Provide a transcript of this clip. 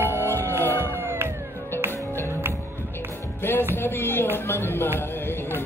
Morning love bears heavy on my mind.